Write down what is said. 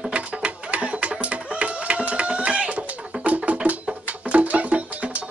(no speech)